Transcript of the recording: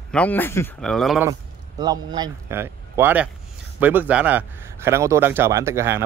Long lanh, long lanh. Đấy, quá đẹp. Với mức giá là Khải Đăng ô tô đang chào bán tại cửa hàng là.